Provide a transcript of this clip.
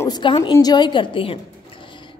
उसका हम इंजॉय करते हैं।